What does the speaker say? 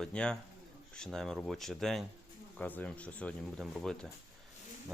Дня. Починаємо робочий день. Показуємо, що сьогодні будемо робити.